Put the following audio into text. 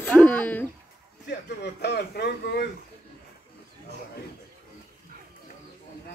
Ya te botaba el tronco, pues.